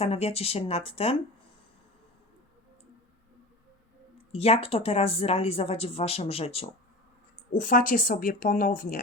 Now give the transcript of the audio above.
Zastanawiacie się nad tym, jak to teraz zrealizować w waszym życiu. Ufacie sobie ponownie.